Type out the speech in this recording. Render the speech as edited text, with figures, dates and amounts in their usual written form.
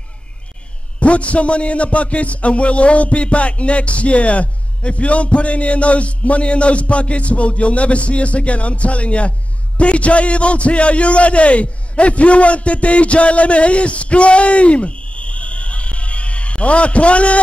Put some money in the buckets and we'll all be back next year. If you don't put any in those money in those buckets, well, you'll never see us again, I'm telling you. DJ Evil T, are you ready? If you want the DJ, let me hear you scream. Oh, Connie!